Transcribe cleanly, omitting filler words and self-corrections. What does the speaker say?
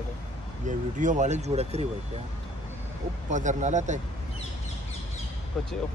یا ویډیو واړه جوړه کړې وای که او پدرناله ته.